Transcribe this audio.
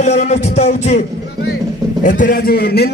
ଅନୁଷ୍ଠିତ ହେଉଛି। ଏଥିରେ ଆଜି।